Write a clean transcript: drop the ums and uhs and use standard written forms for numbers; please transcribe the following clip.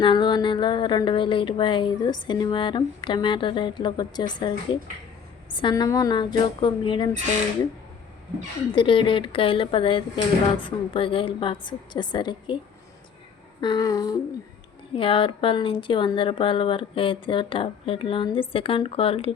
4వ నెల 2025 శనివారం. టమాటా రేట్లకు వచ్చేసరికి సన్నము నాజోకు medium size 3 date కాయలు 15 కాయల బాక్స్, 30 కాయల బాక్స్ వచ్చేసరికి 50 రూపాయల నుంచి 100 రూపాయల వరకు అయితే టాప్ రేట్లో ఉంది. Second quality.